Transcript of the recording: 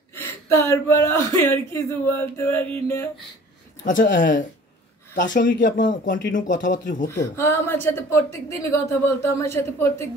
তারপর আমি আর কিছু বলতে পারি না। আচ্ছা, তার সঙ্গে কি আপনার কন্টিনিউ কথাবার্তা হতো? হ্যাঁ, আমার সাথে প্রত্যেক দিনই কথা বলতো, আমার সাথে প্রত্যেক।